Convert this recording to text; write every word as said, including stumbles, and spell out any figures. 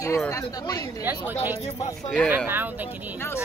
That's what Casey said. Yeah. I, I don't think it is.